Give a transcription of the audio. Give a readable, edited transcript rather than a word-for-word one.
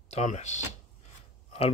Thomas.